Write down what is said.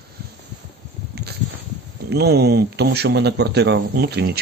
Ну, тому що в мене квартира внутрішня.